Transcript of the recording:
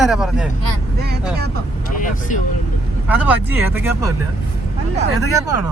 ആരാ പറഞ്ഞേ? അത് ബജ്ജി, ഏത്തക്കാപ്പം അല്ല. ഏത്തക്കാപ്പാണോ?